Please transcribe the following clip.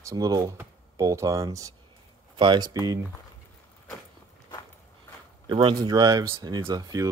Some little bolt-ons. 5-speed. It runs and drives. It needs a few